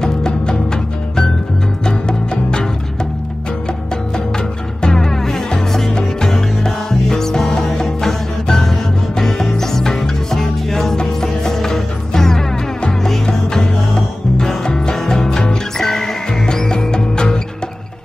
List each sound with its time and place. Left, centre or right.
0.0 s music: left
1.9 s music: left
4.8 s music: centre
16.7 s music: left